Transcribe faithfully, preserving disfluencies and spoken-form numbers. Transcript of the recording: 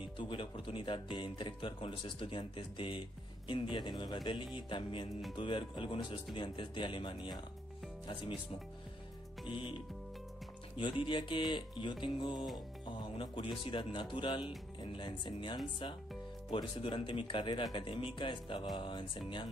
Tuve la oportunidad de interactuar con los estudiantes de India, de Nueva Delhi, y también tuve algunos estudiantes de Alemania asimismo. Y yo diría que yo tengo uh, una curiosidad natural en la enseñanza, por eso durante mi carrera académica estaba enseñando.